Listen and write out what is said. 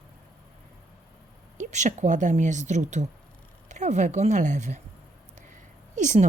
I przekładam je z drutu prawego na lewy. I znowu.